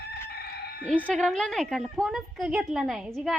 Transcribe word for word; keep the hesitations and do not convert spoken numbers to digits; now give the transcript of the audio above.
इंस्टाग्रामला नाही काढला, फोनच घेतला नाही. जी.